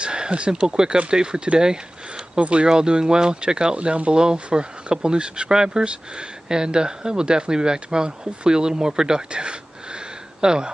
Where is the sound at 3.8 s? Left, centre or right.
Right.